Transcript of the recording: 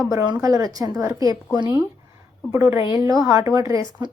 Brown colour వచ్చేంత వరకు వేపుకొని ఇప్పుడు రొయ్యల్లో హాట్ వాటర్.